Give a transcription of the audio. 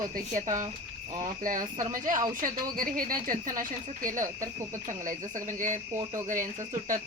होतं की आता आपल्या सर म्हणजे औषध वगैरे हे ना जंतनाशांचं केलं तर खूपच चांगलं आहे. जसं म्हणजे पोट वगैरे यांचं सुटत.